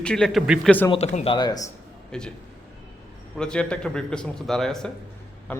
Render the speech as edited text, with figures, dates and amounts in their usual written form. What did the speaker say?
Literally একটা ব্রিফকেসের মতো এখন দাঁড়ায় আছে। এই যে পুরো চেয়ারটা একটা ব্রিফকেসের মতো দাঁড়ায় আছে। আমি